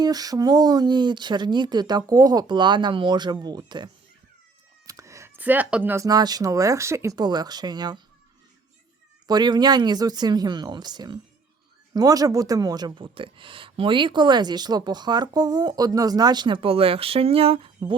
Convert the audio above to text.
Шмолні, черніки такого плана може бути. Це однозначно легше і полегшення. В порівнянні з оцим гімном всім. Може бути, може бути. Моїй колезі йшло по Харкову, однозначне полегшення.